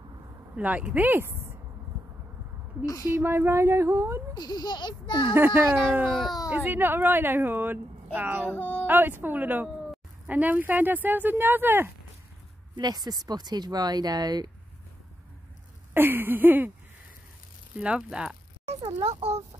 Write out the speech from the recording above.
Like this. Can you see my rhino horn? It's not a rhino horn. Is it not a rhino horn? It's a horn. Oh, it's fallen off. And now we found ourselves another lesser spotted rhino. Love that. There's a lot of